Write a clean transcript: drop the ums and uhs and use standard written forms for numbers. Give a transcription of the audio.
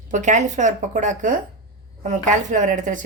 இப்போ கேலிஃப்ளவர் பக்கோடாக்கு நம்ம கேலிஃப்ளவர் எடுத்து வச்சு.